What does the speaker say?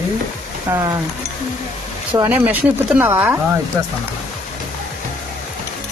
So అనే machine ఇప్పుతున్నావా? ఇప్పేస్తాను.